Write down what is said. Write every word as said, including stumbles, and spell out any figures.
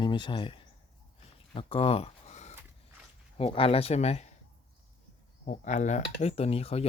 นี่ไม่ใช่ แล้วก็ หกอันแล้วใช่ไหม หกอันแล้ว เฮ้ย ตัวนี้เขา